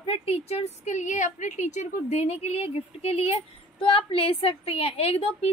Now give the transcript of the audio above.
अपने टीचर्स के लिए, अपने टीचर को देने के लिए, गिफ्ट के लिए तो आप ले सकते हैं। एक दो पीस।